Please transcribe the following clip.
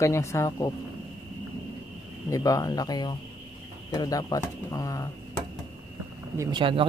Kanyang sakop. 'Di ba? Ang laki oh. Pero dapat mga hindi masyado.